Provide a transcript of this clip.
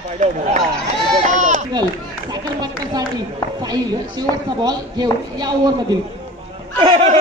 साखर पाटकरसाठी साहिल शेवटचा बॉल घेऊन या ओव्हर मधील.